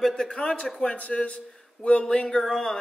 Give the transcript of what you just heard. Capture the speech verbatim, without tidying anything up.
But the consequences will linger on.